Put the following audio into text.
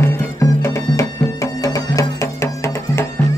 (no speech)